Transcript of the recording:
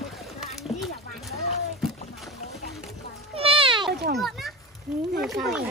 ម៉ែ ចង់។